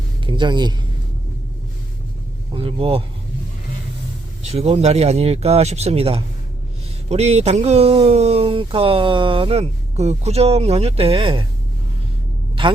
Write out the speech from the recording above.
굉장히 오늘 뭐 즐거운 날이 아닐까 싶습니다. 우리 당근카는 그 구정 연휴 때.